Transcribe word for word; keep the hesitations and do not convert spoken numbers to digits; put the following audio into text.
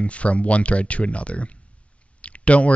from one thread to another. Don't worry.